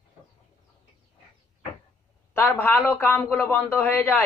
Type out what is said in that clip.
তার ভালো কামগুলো বন্ধ হয়ে যায়।